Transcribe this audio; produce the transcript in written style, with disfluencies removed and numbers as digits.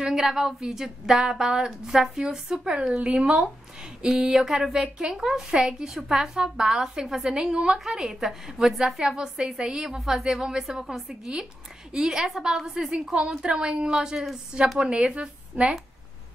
Eu vim gravar o vídeo da bala Desafio Super Lemon e eu quero ver quem consegue chupar essa bala sem fazer nenhuma careta. Vou desafiar vocês aí, eu vou fazer, vamos ver se eu vou conseguir. E essa bala vocês encontram em lojas japonesas, né?